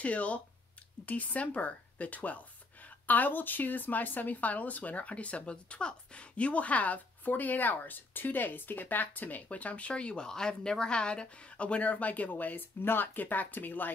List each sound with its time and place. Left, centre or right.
0.0 s speech: left